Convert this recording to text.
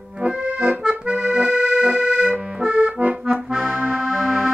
(no speech)